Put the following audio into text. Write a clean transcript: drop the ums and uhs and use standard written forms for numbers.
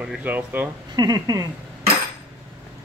On yourself though.